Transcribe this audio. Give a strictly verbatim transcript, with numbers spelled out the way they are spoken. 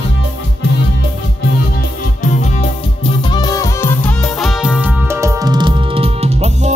Como